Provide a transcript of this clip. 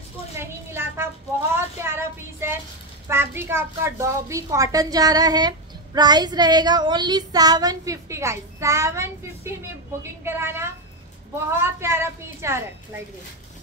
इसको नहीं मिला था, बहुत प्यारा पीस है। फैब्रिक आपका डॉबी कॉटन जा रहा है। प्राइस रहेगा ओनली 750 गाइस, 750 में बुकिंग कराना। बहुत प्यारा पीस आ रहा है। लाइट।